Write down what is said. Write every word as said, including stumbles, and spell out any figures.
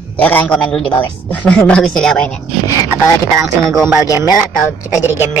Ya kalian komen dulu di bawah guys. Bagus jadi apa ini? Apakah kita langsung ngegombal gembel atau kita jadi gembel?